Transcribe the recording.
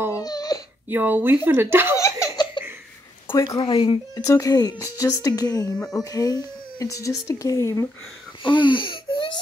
Y'all, we finna die. Quit crying. It's okay. It's just a game, okay? It's just a game.